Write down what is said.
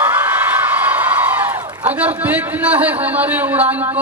अगर देखना है हमारी उड़ान को।